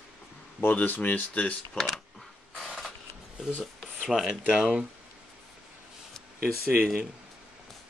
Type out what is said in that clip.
Bothers me is this part. It doesn't flatten it down. You see.